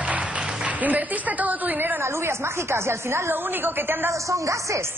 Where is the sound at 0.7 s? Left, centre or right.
Right.